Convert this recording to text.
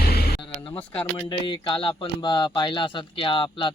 तर नमस्कार मंडळी, काल आपण पाहिलं असत की आपला.